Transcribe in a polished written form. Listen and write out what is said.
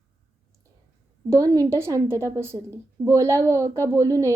2 मिनिटं शांतता पसरली. बोलावं का बोलू नये?